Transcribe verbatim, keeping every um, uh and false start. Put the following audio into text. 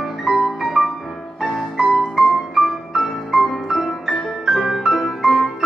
(no speech)